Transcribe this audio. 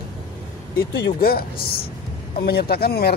Itu juga menyertakan merek.